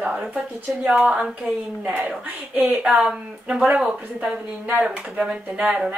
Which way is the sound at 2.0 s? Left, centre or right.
Right.